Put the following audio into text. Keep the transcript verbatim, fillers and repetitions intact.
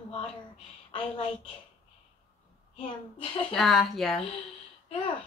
Water. I like him. Yeah, yeah. Yeah.